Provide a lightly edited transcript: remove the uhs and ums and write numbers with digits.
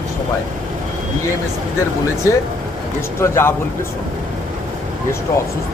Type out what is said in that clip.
সময় ডিএমএসপিদের বলেছে, কেষ্ট যা বলবে শুনবে, কেষ্ট অসুস্থ।